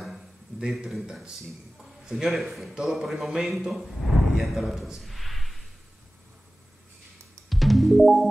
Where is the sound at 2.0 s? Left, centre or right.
Centre.